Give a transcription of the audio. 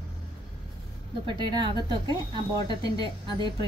ദുപ്പട്ടയുടെ അകത്തൊക്കെ ആ ബോട്ടത്തിന്റെ അതേ.